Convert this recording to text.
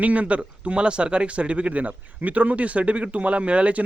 नंतर तुम्हाला सरकार एक सर्टिफिकेट देणार. मित्रांनो, ते सर्टिफिकेट तुम्हाला मिळाल्याच्या.